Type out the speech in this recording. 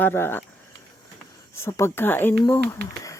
Para sa pagkain mo.